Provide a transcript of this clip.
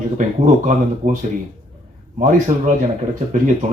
என் கூட உட்கார்ந்துருந்தப்பவும் சரி, மாரி செல்வராஜ் எனக்கு கிடைச்ச பெரிய துணை.